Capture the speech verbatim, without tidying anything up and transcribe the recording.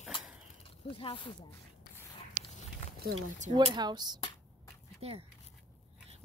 Whose house is that? Their lights are on. What house? Right there.